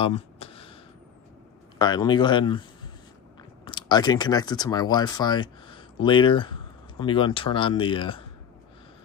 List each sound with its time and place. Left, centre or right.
0.0 s a sound: centre
1.8 s speech: centre
3.6 s speech: centre